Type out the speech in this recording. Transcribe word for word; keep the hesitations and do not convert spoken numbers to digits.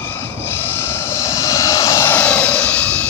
(no speech)